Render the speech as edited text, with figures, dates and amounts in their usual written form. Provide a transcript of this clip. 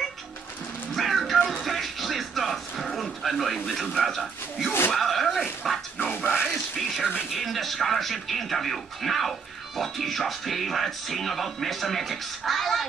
Welcome, Test Sisters and annoying little brother. You are early, but no worries, we shall begin the scholarship interview. Now, what is your favorite thing about mathematics? I like